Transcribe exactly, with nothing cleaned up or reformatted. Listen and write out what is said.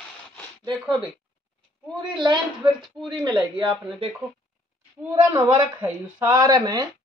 देखो भी पूरी लेंथ विड्थ पूरी मिलेगी आपने। देखो पूरा में वर्क है यू सारे में।